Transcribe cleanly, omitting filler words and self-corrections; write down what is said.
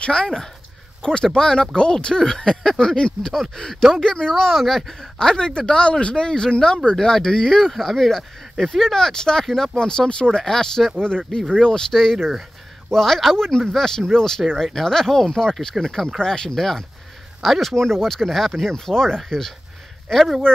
China. Of course, they're buying up gold too. I mean, don't get me wrong. I think the dollar's days are numbered. Do you? I mean, if you're not stocking up on some sort of asset, whether it be real estate or, well, I wouldn't invest in real estate right now. That whole market's going to come crashing down. I just wonder what's going to happen here in Florida, because everywhere